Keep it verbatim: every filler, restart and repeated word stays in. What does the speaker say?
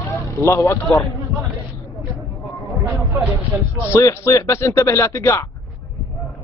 الله أكبر. صيح صيح بس انتبه لا تقع.